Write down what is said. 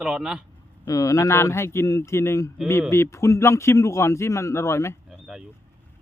ตลอดนะ เออนานๆให้กินทีนึง เออ บีบบีบคุณลองชิมดูก่อนสิมันอร่อยไหม เออได้อยู่